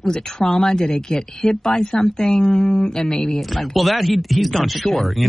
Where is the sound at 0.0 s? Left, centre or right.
Left.